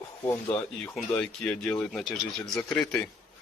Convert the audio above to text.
Honda и Hyundai Kia делают натяжитель закрытый.